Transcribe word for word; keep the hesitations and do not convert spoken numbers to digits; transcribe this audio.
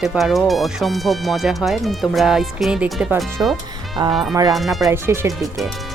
পারো, অসম্ভব মজা হয়। তোমরা স্ক্রিনে দেখতে পাচ্ছ আমার রান্না প্রায় শেষের দিকে।